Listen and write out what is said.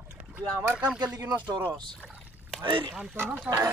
তুই আমার কাম কে লিগি নষ্ট করস? কাম তো নষ্ট।